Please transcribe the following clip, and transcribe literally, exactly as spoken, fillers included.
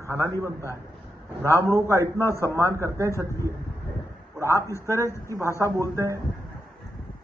खाना नहीं बनता है। ब्राह्मणों का इतना सम्मान करते हैं क्षत्रिय, और आप इस तरह की भाषा बोलते हैं।